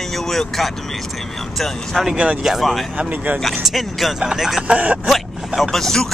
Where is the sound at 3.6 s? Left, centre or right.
Centre.